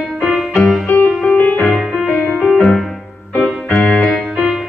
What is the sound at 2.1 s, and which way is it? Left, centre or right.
Music, centre.